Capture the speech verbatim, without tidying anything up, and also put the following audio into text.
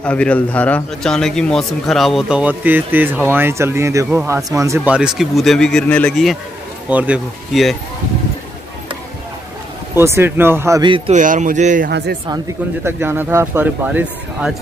अविरल धारा। अचानक ही मौसम ख़राब होता हुआ तेज़ तेज़ हवाएं चल रही हैं। देखो आसमान से बारिश की बूंदें भी गिरने लगी हैं। और देखो ये ओ सेट नो, अभी तो यार मुझे यहाँ से शांति कुंज तक जाना था, पर बारिश आज।